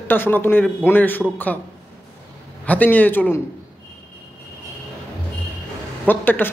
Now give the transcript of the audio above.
সনাতনের বোনের সুরক্ষা হাতে নিয়ে চলুন। প্রত্যেকটা।